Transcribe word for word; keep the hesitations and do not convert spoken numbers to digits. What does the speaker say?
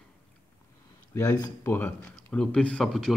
Aliás, porra, quando eu penso em Saputi, eu